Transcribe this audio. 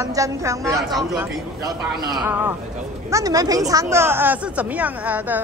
振強咩啊？走咗幾有一班啊！啊，那你們平常的是怎麼樣的？